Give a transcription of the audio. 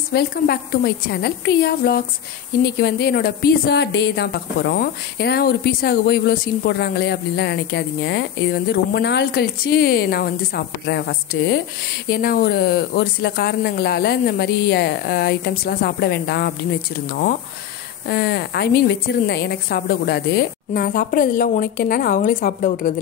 Welcome back to my channel Priya vlogs. இன்றைக்கி வந்து என்னோடய பீஸா டே தான் பார்க்க போகிறோம். ஏன்னா ஒரு பீஸாவுக்கு போய் இவ்வளோ சீன் போடுறாங்களே அப்படின்லாம் நினைக்காதீங்க. இது வந்து ரொம்ப நாள் கழித்து நான் வந்து சாப்பிட்றேன் ஃபஸ்ட்டு. ஏன்னா ஒரு சில காரணங்களால் இந்த மாதிரி ஐட்டம்ஸ்லாம் சாப்பிட வேண்டாம் அப்படின்னு வச்சுருந்தோம். ஐ மீன் வச்சுருந்தேன், எனக்கு சாப்பிடக்கூடாது. நான் சாப்பிட்றதில்ல, உனக்கு என்னன்னு அவங்களே சாப்பிட விட்றது.